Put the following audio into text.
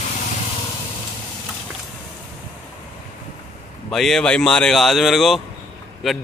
भाई ये भाई मारेगा आज मेरे को।